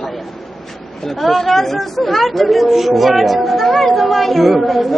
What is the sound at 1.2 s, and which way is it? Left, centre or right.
A woman's voice, centre.